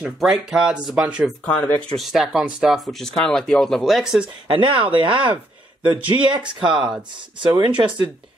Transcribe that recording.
Of break cards is a bunch of kind of extra stack on stuff, which is kind of like the old level X's. And now they have the GX cards. So we're interested.